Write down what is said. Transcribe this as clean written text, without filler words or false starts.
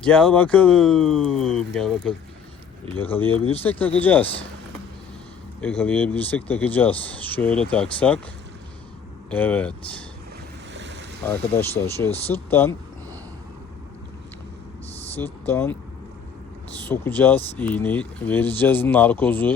Gel bakalım. Gel bakalım. Yakalayabilirsek takacağız. Yakalayabilirsek takacağız. Şöyle taksak. Evet. Arkadaşlar şöyle sırttan sokacağız iğneyi. Vereceğiz narkozu.